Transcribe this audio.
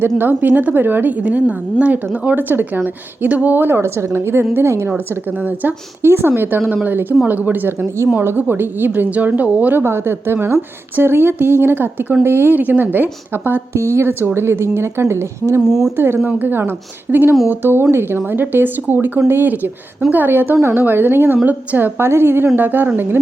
വെന്തിട്ടുണ്ടാവും. പിന്നത്തെ പരിപാടി ഇതിനെ നന്നായിട്ടൊന്ന് ഉടച്ചെടുക്കുകയാണ്. ഇതുപോലെ ഉടച്ചെടുക്കണം. ഇതെന്തിനാണ് ഇങ്ങനെ ഉടച്ചെടുക്കുന്നതെന്ന് വെച്ചാൽ ഈ സമയത്താണ് നമ്മളതിലേക്ക് മുളക് പൊടി ചേർക്കുന്നത്. ഈ മുളക് പൊടി ഈ ബ്രിഞ്ചോളിന്റെ ഓരോ ഭാഗത്ത് എത്തുകയും വേണം. ചെറിയ തീ ഇങ്ങനെ കത്തിക്കൊണ്ടേയിരിക്കുന്നുണ്ട്. അപ്പോൾ ആ തീയുടെ ചൂടിൽ ഇതിങ്ങനെ കണ്ടില്ലേ, ഇങ്ങനെ മൂത്ത് വരുന്ന നമുക്ക് കാണാം. ഇതിങ്ങനെ മൂത്തോണ്ടിരിക്കണം, അതിന്റെ ടേസ്റ്റ് കൂടിക്കൊണ്ടേയിരിക്കും. നമുക്കറിയാത്തതുകൊണ്ടാണ് വഴുതനങ്ങ നമ്മൾ പല രീതിയിൽ ഉണ്ടാക്കാറുണ്ടെങ്കിലും.